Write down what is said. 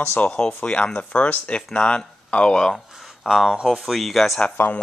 So hopefully I'm the first. If not, oh well. Hopefully you guys have fun.